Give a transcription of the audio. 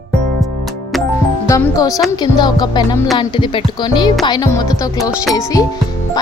దమ్ కోసం కింద ఒక పెనం లాంటిది పెట్టుకొని పైన మూతతో క్లోజ్ చేసి.